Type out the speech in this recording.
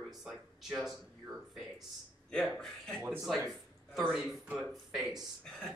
It's like just your face. Yeah. It's like 30-foot face.